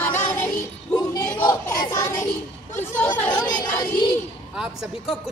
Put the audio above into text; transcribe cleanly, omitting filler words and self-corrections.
नहीं, घूमने को पैसा नहीं, कुछ तो करो नेताजी। आप सभी को।